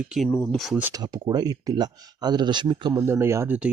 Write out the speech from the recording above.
ಇನ್ನೂ ಒಂದು full stop ಕೂಡ ಇಟ್ಟಿಲ್ಲ. ಆದರೆ ರಶ್ಮಿಕಾ ಮಂದಣ್ಣ ಯಾರ ಜೊತೆಗೆ?